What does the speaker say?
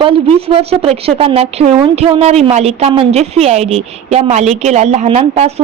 तब्बल 20 वर्ष प्रेक्षकांना खिळवून ठेवणारी मालिका म्हणजे CID. या मालिकेला लहानांपासून.